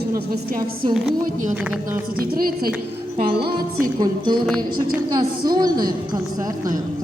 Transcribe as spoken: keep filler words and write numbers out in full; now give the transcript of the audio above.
У нас в гостях сьогодні о дев'ятнадцятій тридцять в Палаці культури Шевченка сольною концертною.